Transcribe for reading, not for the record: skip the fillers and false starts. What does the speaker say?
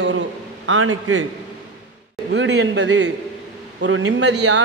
ஒரு ஆணுக்கு வீடு என்பது ஒரு நிம்மதியான.